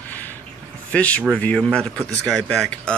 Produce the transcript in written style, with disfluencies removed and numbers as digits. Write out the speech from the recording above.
Fish review. I'm about to put this guy back up.